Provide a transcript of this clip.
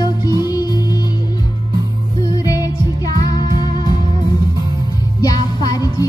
すれ違う。やっぱり。